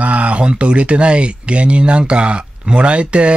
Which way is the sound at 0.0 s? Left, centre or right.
Right.